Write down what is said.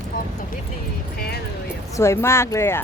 ทองสำริดนี่แท้เลยอะ สวยมากเลยอ่ะ